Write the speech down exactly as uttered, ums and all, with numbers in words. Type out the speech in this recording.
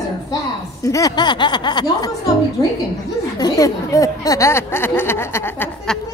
Are fast. Y'all must not be drinking, because this is amazing.